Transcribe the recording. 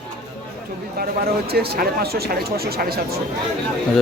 24 12 12 হচ্ছে 550, 650, 750। আচ্ছা।